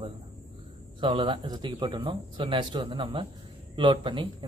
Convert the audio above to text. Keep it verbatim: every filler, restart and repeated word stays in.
So அவ்வளோதான், இதை தூக்கி போட்டுடணும். ஸோ நெக்ஸ்ட்டு வந்து நம்ம லோட் பண்ணி.